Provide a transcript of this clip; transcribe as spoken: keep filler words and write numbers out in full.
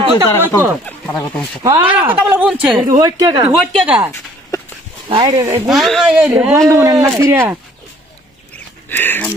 তারা কথা তারা কথা বলে বলছে। হইতে গা। হইতে গা। আরে বন্ধ না সিরিয়া।